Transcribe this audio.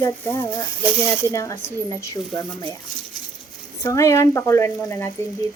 Gata. Lagyan natin ng asin at sugar mamaya. So ngayon, pakuluan muna natin dito.